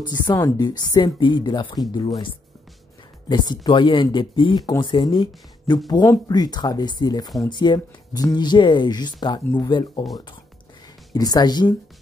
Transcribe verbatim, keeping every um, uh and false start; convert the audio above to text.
Ressortissants de cinq pays de l'Afrique de l'Ouest. Les citoyens des pays concernés ne pourront plus traverser les frontières du Niger jusqu'à nouvel ordre. Il s'agit